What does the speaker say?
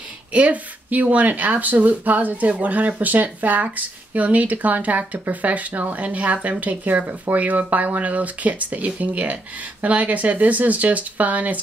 If you want an absolute positive 100% facts, you'll need to contact a professional and have them take care of it for you, or buy one of those kits that you can get. But like I said, this is just fun. It's